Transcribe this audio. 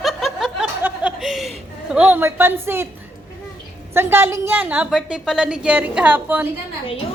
Oh, may pansit. Saan galing yan? Ah, birthday pala ni Jerry kahapon.